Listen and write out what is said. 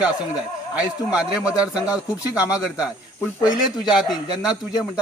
आसूंक जाय. आयज तूं मांद्रे मतदारसंघात खुबशीं कामां करता, पूण पयले तुज्या हातीन जेन्ना तुजें म्हणटा.